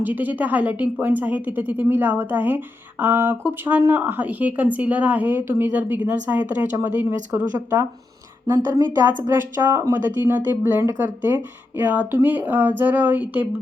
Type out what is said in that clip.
जिथे जिथे highlighting points आहेत तिथे तिथे मी लावत आहे. खूप छान हे कन्सिलर आहे. तुम्ही जर बिगनर्स आहे तर ह्याच्यामध्ये इन्व्हेस्ट करू शकता. नंतर मी त्याच ब्रशच्या मदतीनं ते ब्लेंड करते. तुम्ही जर इथे.